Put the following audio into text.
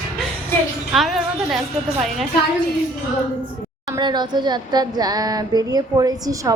আমি ওর মধ্যে ড্যান্স করতে পারি না। আমরা রথযাত্রা বেরিয়ে পড়েছি। সব।